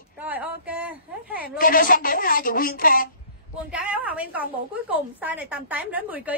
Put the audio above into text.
Rồi ok, hết hàng luôn. Cây đôi xanh 42 chị Quyên Phan. Quần trắng áo hồng em còn bộ cuối cùng, size này tầm 8 đến 10 kg.